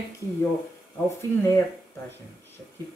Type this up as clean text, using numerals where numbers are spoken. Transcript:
Aqui, ó, alfineta, gente. Aqui.